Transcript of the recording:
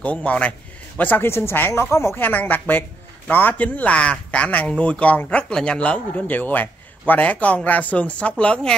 Của con bò này. Và sau khi sinh sản nó có một khả năng đặc biệt, đó chính là khả năng nuôi con rất là nhanh lớn của chú anh chị và các bạn. Và đẻ con ra xương sóc lớn ha.